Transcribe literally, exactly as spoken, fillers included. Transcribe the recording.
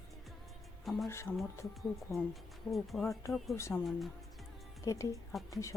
আমার সামর্থ্য খুব কম ও উপহারটাও খুব সামান্য। এটি আপনি।